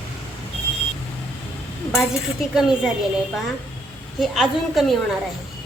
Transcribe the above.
भाजी किती कमी झालेली आहे पहा, ही अजून कमी होणार आहे.